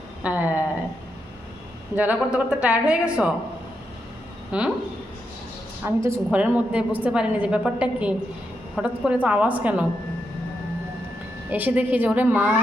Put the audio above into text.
হ্যাঁ, ঝগড়া করতে করতে টায়ার্ড হয়ে গেছো? হুম, আমি তো ঘরের মধ্যে বুঝতে পারিনি যে ব্যাপারটা কি, হঠাৎ করে তো আওয়াজ কেন? এসে দেখি যে ওরে মা।